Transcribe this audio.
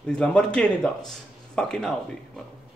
This Lamborghini does. Fucking Audi. Well.